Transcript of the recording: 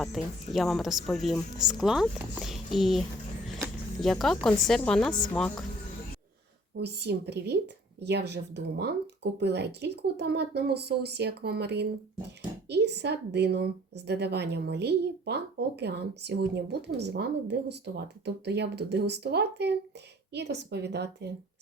Я вам розповім склад і яка консерва на смак. Усім привіт! Я вже вдома купила кільку у томатному соусі аквамарин і сардину з додаванням олії Пан Океан. Сьогодні будемо з вами дегустувати. Тобто я буду дегустувати і розповідати.